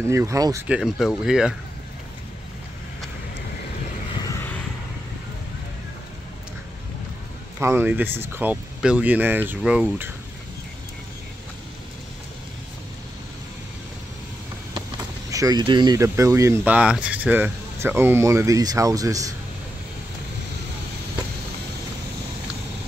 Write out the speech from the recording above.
New house getting built here. Apparently this is called Billionaires Road. I'm sure you do need a billion baht to own one of these houses.